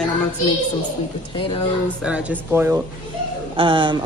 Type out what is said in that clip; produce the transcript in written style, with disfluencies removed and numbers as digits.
And I'm about to make some sweet potatoes that I just boiled. I'm